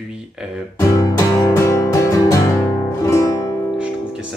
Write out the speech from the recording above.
Puis, je trouve que ça